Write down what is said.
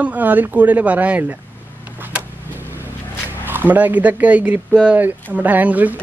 അതിൽ കൂടുതൽ പറയാനില്ല. നമ്മുടെ ഇതൊക്കെ ഈ ഗ്രിപ്പ്, നമ്മുടെ ഹാൻഡ് ഗ്രിപ്പ്.